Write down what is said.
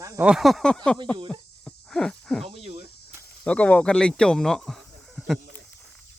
อ๋อ เอาไม่อยู่นะเอาไม่อยู่นะ แล้วก็บอกคันเร่งจมเนาะ จมมันเลย